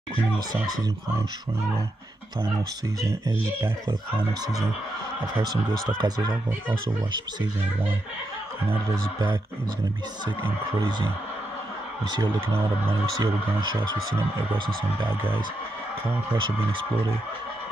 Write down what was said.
Queen of the South season 5 trailer, final season is back for the final season. I've heard some good stuff, guys. I've also watched season 1, and now that it's back, it's gonna be sick and crazy. We see her looking at all the money. We see her with gunshots. We see them arresting some bad guys. Car pressure being exploded.